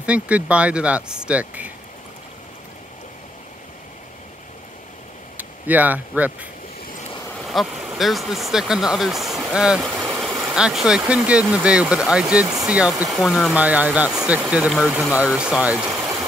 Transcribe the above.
I think goodbye to that stick. Yeah, rip. Oh, there's the stick on the other actually, I couldn't get in the video, but I did see out the corner of my eye that stick did emerge on the other side.